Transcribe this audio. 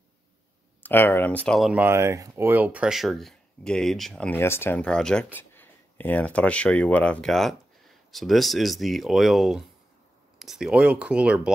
All right, I'm installing my oil pressure gauge on the S10 project, and I thought I'd show you what I've got. So this is the oil, it's the oil cooler block.